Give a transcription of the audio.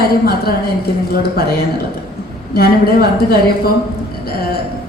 കാര്യം മാത്രമാണ് എനിക്ക് നിങ്ങളോട് പറയാനുള്ളത്. ഞാനിവിടെ വന്ന് കയറിയപ്പം.